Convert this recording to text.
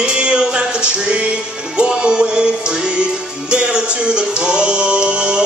Kneel at the tree and walk away free, nail it to the cross.